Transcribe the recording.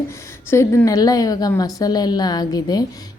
So ಇದನ್ನೆಲ್ಲ ಇವಾಗ ಮಸಾಲೆ ಎಲ್ಲ ಆಗಿದೆ.